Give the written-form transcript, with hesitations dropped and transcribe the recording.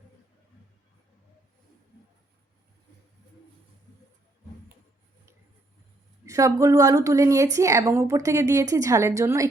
সবগুলো আলু তুলে নিয়েছি এবং উপর থেকে দিয়েছি ঝালের জন্য।